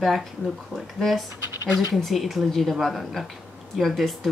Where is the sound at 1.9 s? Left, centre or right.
Centre.